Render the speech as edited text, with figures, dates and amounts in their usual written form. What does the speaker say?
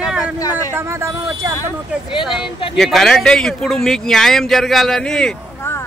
నిన్న దమా దమా వచ్చి అంత నూకేసి. ఇక కరెక్టే. ఇప్పుడు మీకు న్యాయం జరగాలని.